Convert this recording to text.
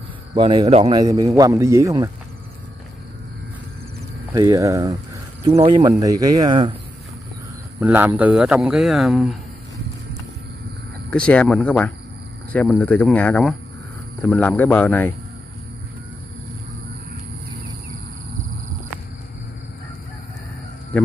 Bờ này ở đoạn này thì mình qua mình đi dĩ không nè. Thì chú nói với mình thì cái mình làm từ ở trong cái xe mình các bạn, xe mình từ trong nhà trong á, thì mình làm cái bờ này.